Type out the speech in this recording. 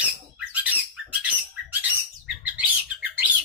(no speech)